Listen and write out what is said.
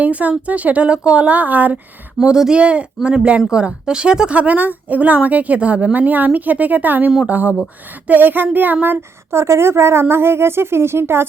Drinks আনছে, সেটা হলো কলা আর মধু দিয়ে মানে ব্লেন্ড করা। তো সে তো খাবে না, এগুলো আমাকে খেতে হবে, মানে আমি খেতে খেতে আমি মোটা হব। তো এখান দিয়ে আমার তরকারিও প্রায় রান্না হয়ে গেছে, ফিনিশিং টাচ।